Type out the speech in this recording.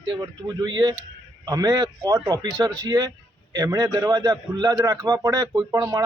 રીતે વર્તવું જોઈએ. અમે કોર્ટ ઓફિસર છીએ, એમણે દરવાજા ખુલ્લા જ રાખવા પડે. કોઈ પણ માણસ.